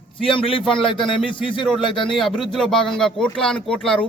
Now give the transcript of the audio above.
CM relief ఫండ్లు అయితేనేమి, CC రోడ్లు అయితేనే, అభివృద్ధిలో భాగంగా కోట్లాని కోట్ల.